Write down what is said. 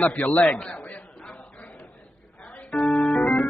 Up your leg.